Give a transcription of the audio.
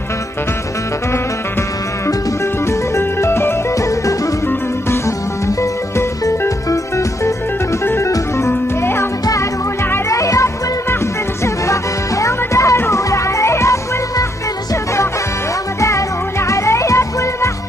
يوم داروا العريات والمحفل شبع، يوم داروا العريات والمحفل شبع، يوم داروا العريات والمحفل.